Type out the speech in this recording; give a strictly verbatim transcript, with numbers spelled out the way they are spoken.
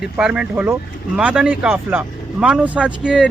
Department হলো মাদানী কাফলা। মানুষ আজকে।